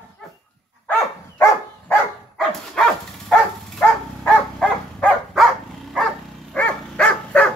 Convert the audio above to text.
(no speech)